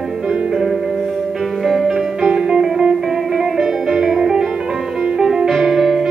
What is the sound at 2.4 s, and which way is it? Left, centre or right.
Music, centre.